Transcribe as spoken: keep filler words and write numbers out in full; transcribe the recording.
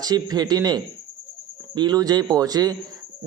ફેટીને પીલું જઈ પહોંચે.